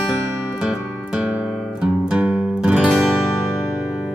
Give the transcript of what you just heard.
(no speech)